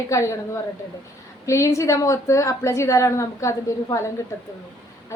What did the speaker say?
കഴുകണം എന്ന് പറഞ്ഞിട്ടുണ്ട്. ക്ലീൻ ചെയ്ത മുഖത്ത് അപ്ലൈ ചെയ്താലാണ് നമുക്ക് അതിന്റെ ഒരു ഫലം കിട്ടത്തുള്ളൂ.